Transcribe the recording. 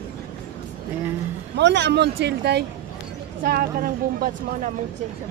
Ayan. Mao na among chill day. Sa kanang bumbats mao na among chill sa.